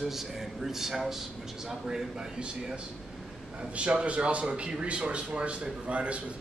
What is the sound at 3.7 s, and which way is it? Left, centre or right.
A man's voice, right.